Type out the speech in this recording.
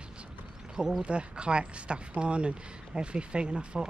Put all the kayak stuff on and everything, and I thought,